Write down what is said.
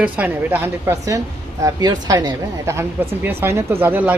ছয় নেবে, এটা 100% পিওর ছাই নেবে, এটা 100% পিওর ছাই নেবে। তো যাদের লাগবে।